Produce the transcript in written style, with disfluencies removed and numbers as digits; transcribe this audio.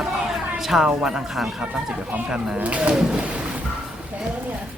ชาววันอังคารครับตั้งจิตไปพร้อมกันนะ